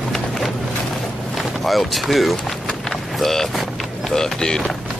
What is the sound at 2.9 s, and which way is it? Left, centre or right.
Vehicle, centre.